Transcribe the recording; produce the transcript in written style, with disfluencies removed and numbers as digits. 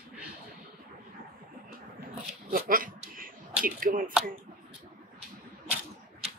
Keep going, friend.